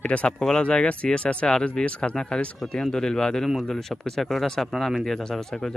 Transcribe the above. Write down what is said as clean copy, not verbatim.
এটা সাবকোবালার জায়গা, সিএস আছে, RS BS, খাজনা খারিজ, খতিয়ান, দলিল বাহাদুরি, মূল দলিল সব কিছু অ্যাকুরেট আছে। আপনারা আমি দিয়ে যাচাই বাছাই করে।